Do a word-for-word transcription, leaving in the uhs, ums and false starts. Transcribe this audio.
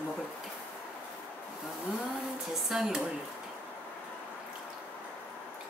먹을 때, 이거는 제상에 올릴 때.